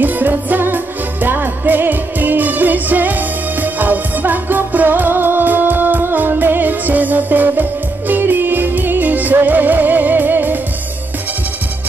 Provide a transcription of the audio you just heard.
Srca da te izbriše, a u svako proleće na tebe miriše.